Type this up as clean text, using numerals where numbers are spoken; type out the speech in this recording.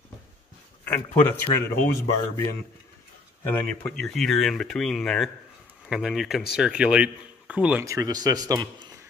And put a threaded hose barb in, and then you put your heater in between there, and then you can circulate coolant through the system.